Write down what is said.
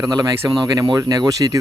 എന്നുള്ള മാക്സിമം നമുക്ക് നെഗോഷിയേറ്റ്.